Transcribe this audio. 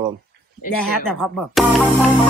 They have the problem.